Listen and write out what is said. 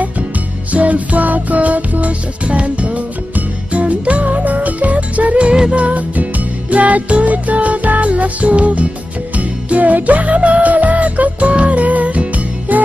Se il fuoco tuo si è spento, è un dono che ci arriva gratuito da lassù. Chiediamole col cuore.